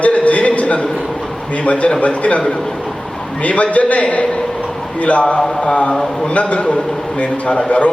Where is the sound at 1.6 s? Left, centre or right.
Left.